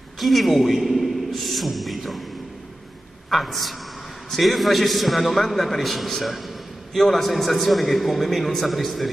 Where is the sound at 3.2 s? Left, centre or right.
Centre.